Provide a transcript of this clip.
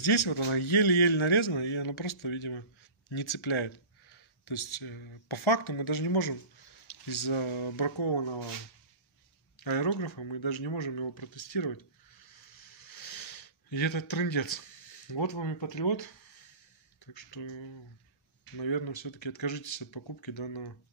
Здесь вот она еле-еле нарезана, и она просто, видимо, не цепляет. То есть, по факту мы даже не можем из-за бракованного аэрографа, мы даже не можем его протестировать. И это трындец. Вот вам и Патриот. Так что, наверное, все-таки откажитесь от покупки данного.